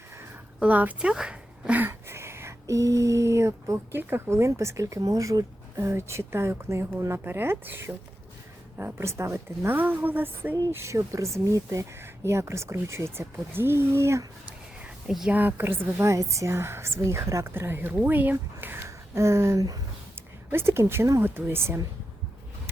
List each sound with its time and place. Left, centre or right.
0.6 s speech: centre
1.8 s speech: right
9.0 s speech: right
9.7 s speech: right
14.8 s a sound: centre
15.3 s speech: right
18.9 s a sound: right
20.1 s speech: right